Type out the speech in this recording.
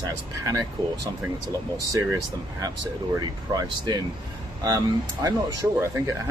As panic or something that's a lot more serious than perhaps it had already priced in? I'm not sure. I think it